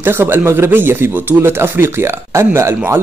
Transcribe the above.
المنتخب المغربي في بطولة أفريقيا. أما المعلق.